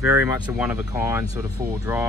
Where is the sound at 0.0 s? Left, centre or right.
Centre.